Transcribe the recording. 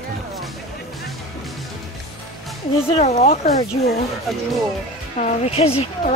Is it a rock or a jewel? A jewel. Because